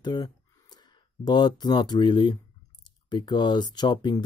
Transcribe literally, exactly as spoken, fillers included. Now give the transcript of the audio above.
But not really, because chopping